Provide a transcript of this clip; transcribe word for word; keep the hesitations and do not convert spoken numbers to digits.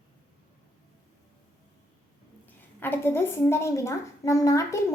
அடுத்தது சிந்தனை வினா. நம் நாட்டில்.